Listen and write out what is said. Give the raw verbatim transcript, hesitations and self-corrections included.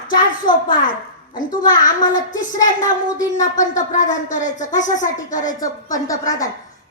चारसो पार. आणि तुम्हाला आम्हाला तिसऱ्यांदा मोदींना पंतप्रधान करायचं. कशासाठी करायचं पंतप्रधान?